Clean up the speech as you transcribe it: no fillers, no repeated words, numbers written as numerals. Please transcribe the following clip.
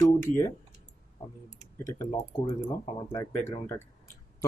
2 দিয়ে আমি এটাকে লক করে দিলাম আমার ব্ল্যাক ব্যাকগ্রাউন্ডটাকে। তো।